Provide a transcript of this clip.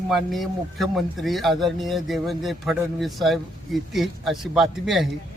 माननीय मुख्यमंत्री आदरणीय देवेंद्र फडणवीस साहेब येतील अशी बातमी आहे.